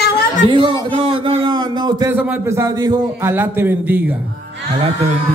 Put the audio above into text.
Dijo, no, no, no, no, ustedes son mal pensados. Dijo, Alá te bendiga. Alá te bendiga.